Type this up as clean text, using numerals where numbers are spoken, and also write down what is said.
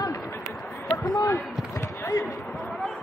Come on.